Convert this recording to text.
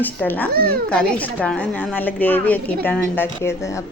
ഇഷ്ടമല്ല, മീൻ കറി ഇഷ്ടമാണ്. ഞാൻ നല്ല ഗ്രേവി ആക്കിയിട്ടാണ് ഉണ്ടാക്കിയത്.